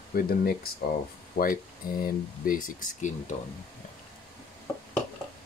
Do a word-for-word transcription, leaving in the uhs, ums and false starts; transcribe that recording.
With a mix of white and basic skin tone.